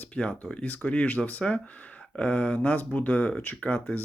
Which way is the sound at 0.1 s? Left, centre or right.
Left.